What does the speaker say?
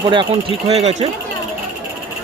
পরে এখন ঠিক হয়ে গেছে।